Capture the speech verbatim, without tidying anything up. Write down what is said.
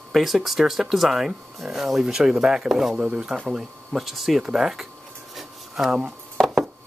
Basic stair-step design. I'll even show you the back of it, although there's not really much to see at the back. Um,